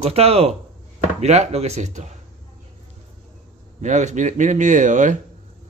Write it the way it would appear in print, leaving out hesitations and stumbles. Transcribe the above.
Costado, mirá lo que es esto. Mirá, miren mi dedo, ¿eh?